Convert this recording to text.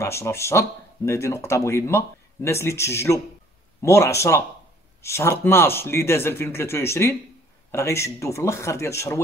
10 في الشهر. هذه نقطة مهمة. الناس اللي تسجلوا مور 10 شهر 12 اللي داز 2023 راه غيشدوا في الآخر ديال شهر.